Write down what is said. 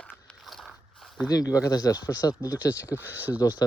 Dediğim gibi arkadaşlar, fırsat buldukça çıkıp siz dostlar.